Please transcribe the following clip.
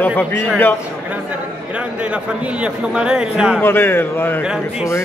La famiglia. Grande, grande la famiglia Fiumarella. Fiumarella, ecco, che sono.